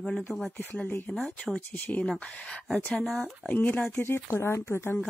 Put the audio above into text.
Bana do nga tifla legena chochi shi inang. Chana ngila diri Quran po danga.